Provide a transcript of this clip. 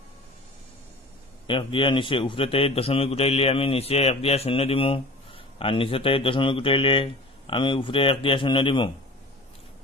এক দিয়া নিচে উপরেতে দশমিক উঠাইলে আমি নিচে এক দিয়া শূন্য দিমু, আর নিচেতে দশমিক উঠাইলে আমি উপরে এক দিয়া শূন্য দিমু।